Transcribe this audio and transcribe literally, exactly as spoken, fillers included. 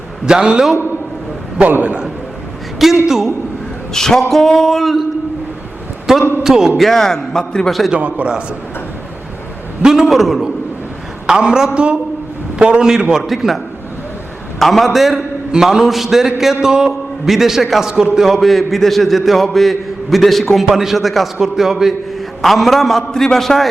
জানলেও বলবে না। কিন্তু সকল তথ্য জ্ঞান মাতৃভাষায় জমা করা আছে। দুই নম্বর হলো, আমরা তো পরনির্ভর, ঠিক না? আমাদের মানুষদেরকে তো বিদেশে কাজ করতে হবে, বিদেশে যেতে হবে, বিদেশি কোম্পানির সাথে কাজ করতে হবে। আমরা মাতৃভাষায়।